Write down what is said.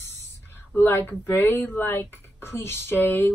Like very like cliche.